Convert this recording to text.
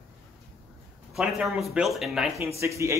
The planetarium was built in 1968.